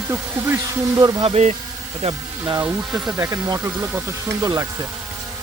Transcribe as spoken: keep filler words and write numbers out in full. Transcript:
তো খুবই সুন্দরভাবে এটা উঠতেছে। দেখেন মোটরগুলো কত সুন্দর লাগছে।